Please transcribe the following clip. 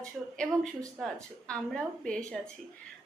আছো এবং সুস্থ আছো। আমরাও বেশ আছি।